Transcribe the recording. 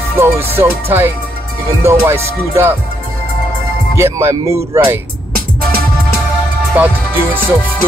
Flow is so tight, even though I screwed up. Get my mood right. About to do it so fluid.